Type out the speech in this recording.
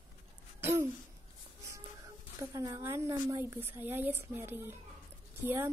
Perkenalkan, nama ibu saya Yesmeri. Dia